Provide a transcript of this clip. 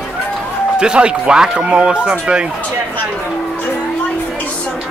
Just like whack-a-mole or something? Yeah, kind of. Life is so.